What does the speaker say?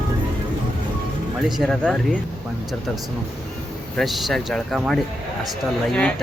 ಮಳಿ ಸೇರದ ರೀ, puncture ತಗ್ಸುನು. Fresh ಆಗಿ ಜಳಕ ಮಾಡಿ ಅಷ್ಟ ಲೈಟ್.